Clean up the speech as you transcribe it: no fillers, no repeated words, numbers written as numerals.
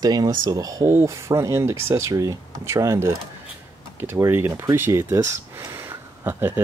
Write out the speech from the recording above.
Stainless, so the whole front end accessory, I'm trying to get to where you can appreciate this.